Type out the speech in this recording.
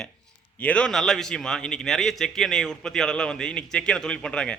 ஏதோ நல்ல விஷயமா இன்னைக்கு நிறைய செக்கு எண்ணெய் உற்பத்தியாளர்லாம் வந்து இன்னைக்கு செக்கு எண்ணெய் தொழில் பண்ணுறாங்க.